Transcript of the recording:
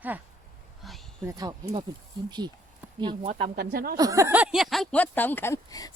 ค่ะ คุณเฒ่าเห็นบ่พุ่น เห็นพี่ ยังหัวต่ำกันซะเนาะ ยังหัวต่ำกัน